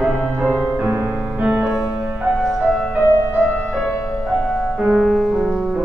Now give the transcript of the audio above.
(no speech)